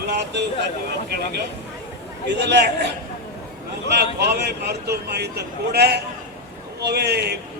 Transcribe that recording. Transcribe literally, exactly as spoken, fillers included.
எல்லாத்துக்கும் சர்டிஃபிகேட் கிடைக்கும். இதில் நம்ம கோவை மருத்துவ மையத்தை கூட கோவை.